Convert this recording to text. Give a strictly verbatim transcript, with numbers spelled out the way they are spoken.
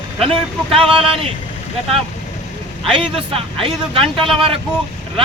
కనువిప్పు కావాలని గత ఐదు స- ఐదు గంటల వరకు.